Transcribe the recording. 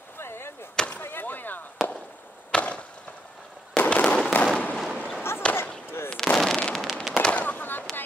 すごいな。あ、すいません。